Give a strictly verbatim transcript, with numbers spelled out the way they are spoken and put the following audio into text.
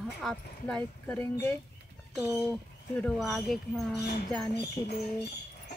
आप लाइक करेंगे तो वीडियो आगे जाने के लिए।